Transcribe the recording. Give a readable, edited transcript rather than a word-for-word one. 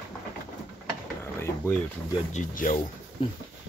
Embwa eyo tujja gijjawo.